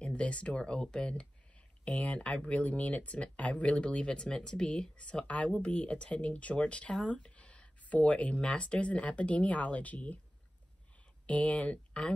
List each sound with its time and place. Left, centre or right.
0.0 s speech: left
11.2 s speech: left